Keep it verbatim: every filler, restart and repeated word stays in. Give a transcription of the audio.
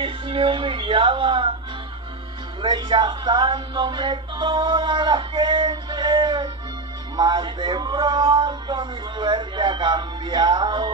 Me humillaba, rechazándome toda la gente, mas de pronto mi suerte ha cambiado.